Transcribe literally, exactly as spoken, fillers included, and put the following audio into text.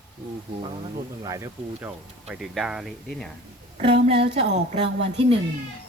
โอ้โห ป๊าดคนเมืองหลายเด้อปูเจ้าไปดึกดาเละเด้เนี่ย พร้อมแล้วจะออกรางวัลที่หนึ่ง